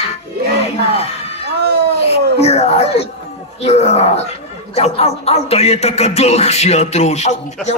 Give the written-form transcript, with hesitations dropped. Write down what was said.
Tá je taká dlhšia trošku.